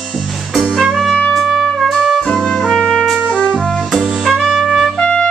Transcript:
(no speech)